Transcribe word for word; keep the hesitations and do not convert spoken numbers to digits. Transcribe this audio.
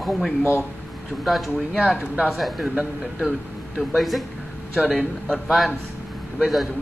Khung hình một, chúng ta chú ý nha, chúng ta sẽ từ nâng từ từ basic cho đến advanced. Thì bây giờ chúng.